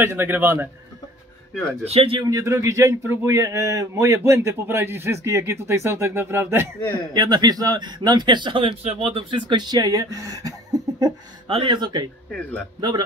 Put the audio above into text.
Będzie nagrywane. Nie będzie. Siedzi u mnie drugi dzień, próbuje moje błędy poprawić wszystkie, jakie tutaj są tak naprawdę. Nie. Ja namieszałem przewodu, wszystko sieje. Ale jest okej. Nieźle. Dobra.